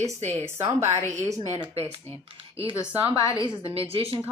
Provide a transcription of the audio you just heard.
It says somebody is manifesting. Either somebody, this is the Magician.